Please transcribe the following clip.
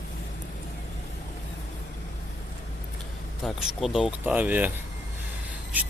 Так, Шкода Октавія.